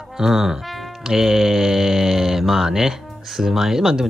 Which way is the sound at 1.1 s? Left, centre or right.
Centre.